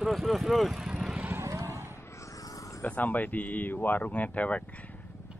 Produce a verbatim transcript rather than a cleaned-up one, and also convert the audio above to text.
Terus, terus, terus. Kita sampai di warungnya dewek.